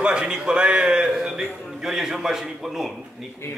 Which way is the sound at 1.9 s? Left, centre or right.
Centre.